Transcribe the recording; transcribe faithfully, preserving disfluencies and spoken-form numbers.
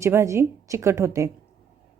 भाजी चिकट होते.